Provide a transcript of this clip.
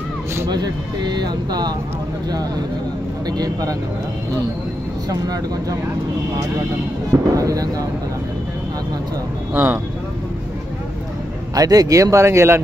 శుభశక్తి అంతా మంచిగా లేదు. అంటే గేమ్ పరంగా కూడా ఇష్టం ఉన్నట్టు కొంచెం మాట్లాడటం ఆ విధంగా ఉంటుంది, నాకు నచ్చదు. అయితే గేమ్ పరంగా ఎలా?